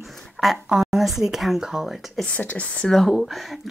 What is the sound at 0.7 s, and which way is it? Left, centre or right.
Speech, centre.